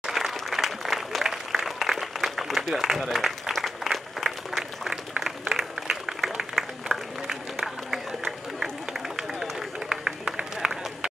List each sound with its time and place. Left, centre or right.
0.1 s applause: centre
6.6 s applause: centre
9.1 s run: centre